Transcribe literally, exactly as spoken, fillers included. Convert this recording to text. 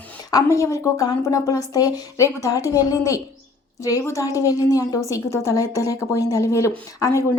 అమ్మ ఎవరికో కాన్పు నొప్పులు వస్తే రేపు దాటి వెళ్ళింది, రేవు దాటి వెళ్ళింది అంటూ సిగ్గుతో తల ఎత్తలేకపోయింది అలివేలు. ఆమె గుండె.